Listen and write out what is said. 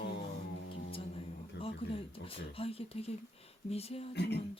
나오는 느낌 있잖아요. 아, 오케이, 오케이, 그냥 오케이. 아, 이게 되게 미세하지만.